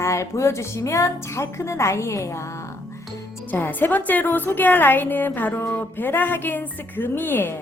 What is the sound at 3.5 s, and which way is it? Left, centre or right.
Speech, left.